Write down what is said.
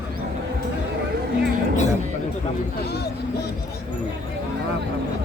ครับ